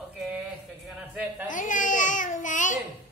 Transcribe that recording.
Oke, kaki kanan set. Tangan kiri. Mana yang naik?